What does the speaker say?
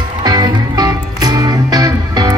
(no speech)